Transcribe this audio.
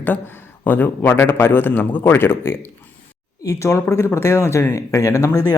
ഒരു വടയുടെ പരുവത്തിന് നമുക്ക് കുഴച്ചെടുക്കുക. ഈ ചോളപ്പൊടിക്കൊരു പ്രത്യേകത എന്ന് വെച്ച് കഴിഞ്ഞാൽ നമ്മളിത്